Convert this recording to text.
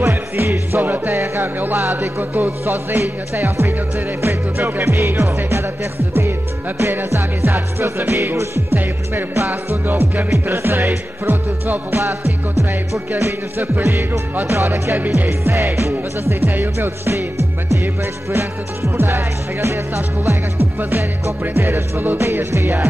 Sobre a terra a meu lado e contudo sozinho, até ao fim eu terei feito o meu caminho, sem nada ter recebido, apenas a amizade dos meus amigos. Dei o primeiro passo, um novo caminho tracei, fruto do novo laço que encontrei por caminhos de perigo. Outrora caminhei cego, mas aceitei o meu destino, mantive a esperança dos mortais. Agradeço aos colegas por me fazerem compreender as melodias reais.